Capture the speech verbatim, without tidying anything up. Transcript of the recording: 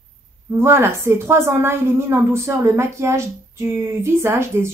Voilà, c'est trois en un, élimine en douceur le maquillage du visage, des